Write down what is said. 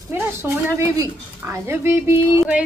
मेरा सोना बेबी, आजा बेबी।